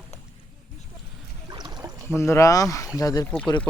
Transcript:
বন্ধুরা, যাদের পুকুরে।